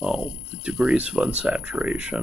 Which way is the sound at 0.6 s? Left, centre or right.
Centre.